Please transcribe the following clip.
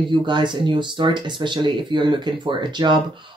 You guys a new start, especially if you're looking for a job.